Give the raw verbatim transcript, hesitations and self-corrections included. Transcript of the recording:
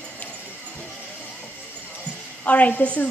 All right, this is